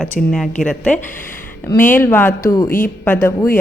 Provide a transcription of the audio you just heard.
ಚಿಹ್ನೆ ಆಗಿರುತ್ತೆ. ಮೇಲ್ವಾತು ಈ ಪದವು.